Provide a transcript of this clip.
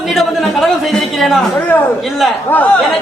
உன்னிடம் வந்து நான் கலகம் செய்திருக்கிறேனா? இல்ல.